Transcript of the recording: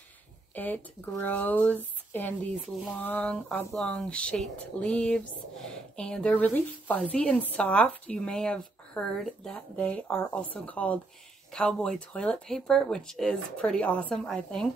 It grows in these long, oblong shaped leaves, and they're really fuzzy and soft. You may have heard that they are also called cowboy toilet paper, which is pretty awesome, I think.